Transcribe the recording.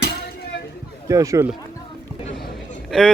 Gel şöyle. Evet.